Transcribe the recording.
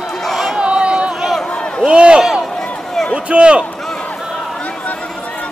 5! 5초!